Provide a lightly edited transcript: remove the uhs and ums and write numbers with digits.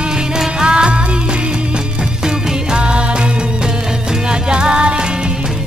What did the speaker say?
Ati Sugri anu geus ngajari.